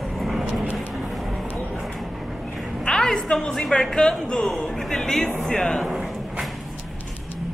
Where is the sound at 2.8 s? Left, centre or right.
Centre.